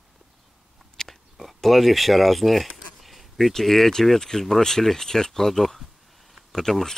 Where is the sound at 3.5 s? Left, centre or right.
Centre.